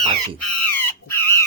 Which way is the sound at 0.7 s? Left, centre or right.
Centre.